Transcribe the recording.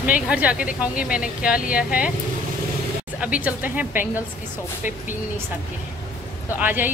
मैं घर जाके दिखाऊंगी मैंने क्या लिया है। अभी चलते हैं बैंगल्स की शॉप पे, पीनी के, तो आ जाइए।